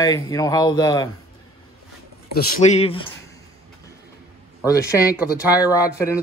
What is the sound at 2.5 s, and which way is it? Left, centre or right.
Speech, centre.